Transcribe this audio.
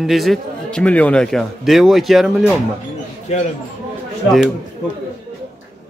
Dezit 2 million ekan. Devo 2,5 millionmi? 2,5. Devo.